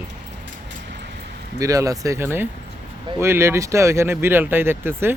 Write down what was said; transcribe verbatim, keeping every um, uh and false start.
বিড়াল আছে এখানে। ওই লেডিসটা ওইখানে বিড়ালটাই দেখতেছে।